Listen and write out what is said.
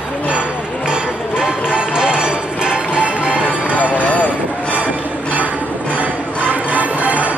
Una voladora.